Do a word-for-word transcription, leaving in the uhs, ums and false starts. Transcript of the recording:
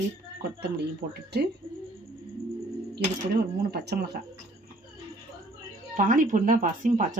கொத்தமல்லியும் போட்டுட்டு இது கூட ஒரு மூணு பச்சை மிளகாய். பானிபூரினா வசியம் பச்சை.